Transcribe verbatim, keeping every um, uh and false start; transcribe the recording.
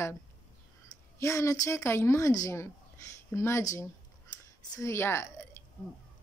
Yeah, anacheka. Imagine, imagine. So yeah.